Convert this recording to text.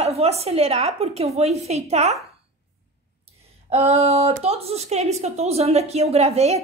Eu vou acelerar porque eu vou enfeitar. Todos os cremes que eu tô usando aqui eu gravei.